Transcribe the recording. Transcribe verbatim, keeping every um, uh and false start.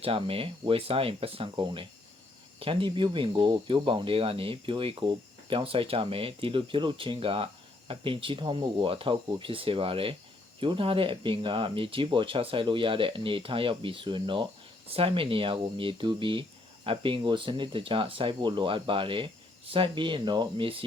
ကြမယ်ဝယ်စားရင်ပိုက်ဆံကုန်တယ်ခန္ဒီပျိုးပင်ကိုပျိုးပေါင်ထဲကနေပျိုးအိတ်ကိုပြောင်းစိုက်ကြမယ်ဒီလိုပြုလုပ်ခြင်းကအပင်ကြီးထွားမှုကိုအထောက်အကူဖြစ်စေပါတယ်ပျိုးထားတဲ့အပင်ကမြေကြီးပေါ်ချစိုက်လို့ရတဲ့အနေအထားရောက်ပြီဆိုရင်တော့စိုက်မယ့်နေရာကိုမြေတူးပြီးအပင်ကိုစနစ်တကျစိုက်ဖို့လိုအပ်ပါတယ်စိုက်ပြီးရင်တော့မြေဆီ။